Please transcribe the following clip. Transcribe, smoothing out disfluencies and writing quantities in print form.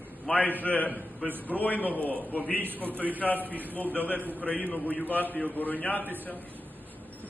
Майже беззбройного, бо військо в той час пішло в далеку країну воювати і оборонятися.